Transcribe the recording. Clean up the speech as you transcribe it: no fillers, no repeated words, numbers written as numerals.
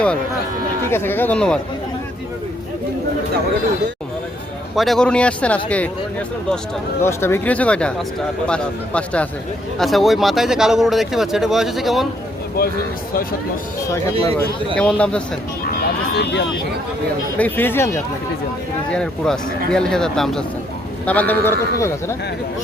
পারবে। ঠিক আছে কাকা, ধন্যবাদ। কয়টা গরু নিয়ে আসছেন আজকে? 10টা। 10টা। বিক্রি হয়েছে কয়টা? পাঁচটা আছে। আচ্ছা, ওই মাথায় যে কালো গরুটা দেখতে পাচ্ছি, এটা বয়স হয়েছে কেমন? বয়স 6-7 মাস। 6-7 মাস বয়স। কেমন দাম চাচ্ছেন? এটা কি ফ্রিজিয়ান জাত নাকি? ফ্রিজিয়ানের কুরাস। 42,000 দাম চাচ্ছেন। দামাদামি করার তো সুযোগ আছে না?